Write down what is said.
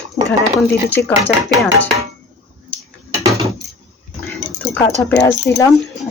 এখানে এখন দিয়ে দিচ্ছি কাঁচা পেঁয়াজ। তো কাঁচা পেঁয়াজ দিলাম।